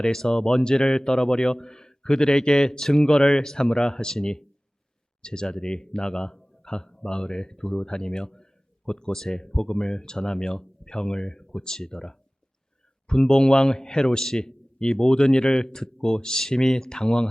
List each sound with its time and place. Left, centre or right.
0.0 s a man's voice: centre